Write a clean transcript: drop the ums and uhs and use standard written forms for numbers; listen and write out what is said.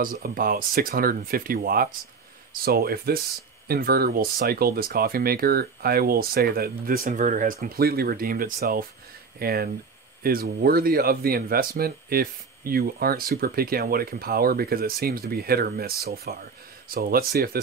About 650 watts. So if this inverter will cycle this coffee maker, I will say that this inverter has completely redeemed itself and is worthy of the investment if you aren't super picky on what it can power, because it seems to be hit or miss so far. So let's see if this